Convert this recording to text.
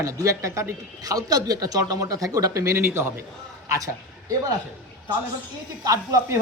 না, দু একটা কাঠ একটু হালকা দু একটা চটামটা থাকে, ওটা আপনি মেনে নিতে হবে। আচ্ছা, এবার আসেন তাহলে এখন এই যে কাঠগুলো আপনি।